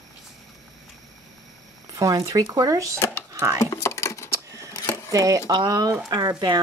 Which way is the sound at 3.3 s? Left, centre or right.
Right.